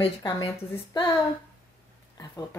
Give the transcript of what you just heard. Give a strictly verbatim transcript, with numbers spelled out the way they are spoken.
Medicamentos estão. Ela falou.